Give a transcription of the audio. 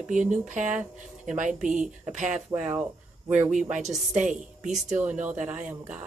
Be a new path. It might be a path where we might just stay, be still and know that I am God.